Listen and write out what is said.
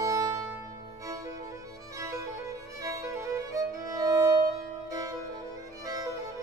(no speech)